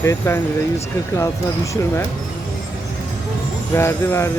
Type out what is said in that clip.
Headline'de de 140'ın altına düşürme. Verdi verdi.